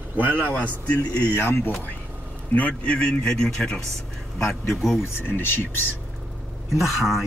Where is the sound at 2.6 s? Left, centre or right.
Left.